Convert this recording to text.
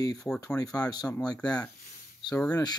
425, something like that. So we're going to